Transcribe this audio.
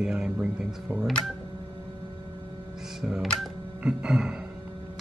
The eye and bring things forward. So.